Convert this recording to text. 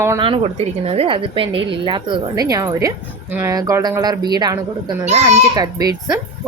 സ്റ്റോണാണ് കൊടുത്തിരിക്കുന്നത്. അതിപ്പോൾ എന്റെ കയ്യിൽ ഇല്ലാത്തത് കൊണ്ട് ഞാൻ ഒരു ഗോൾഡൻ കളർ ബീഡാണ് കൊടുക്കുന്നത്. 5 കട്ട് ബീഡ്സും.